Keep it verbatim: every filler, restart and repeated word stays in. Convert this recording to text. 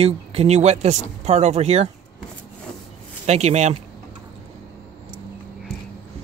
You, can you wet this part over here? Thank you, ma'am.